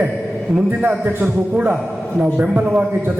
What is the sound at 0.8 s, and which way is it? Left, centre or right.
A man's voice, right.